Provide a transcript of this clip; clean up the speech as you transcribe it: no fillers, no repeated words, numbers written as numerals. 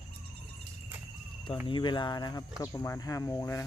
ตอนนี้เวลานะครับก็ประมาณ5 โมงแล้วนะ